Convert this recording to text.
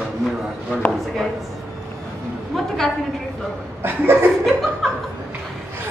म त गएको थिइनँ ट्रिप।